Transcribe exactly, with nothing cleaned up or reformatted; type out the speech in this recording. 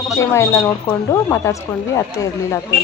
ಕ್ಷೇಮ ಎಲ್ಲ ನೋಡಿಕೊಂಡು ಮಾತಾಡ್ಸ್ಕೊಂಡ್ವಿ. ಅತ್ತೆ ಇರಲಿಲ್ಲ ಅತ್ತೆ.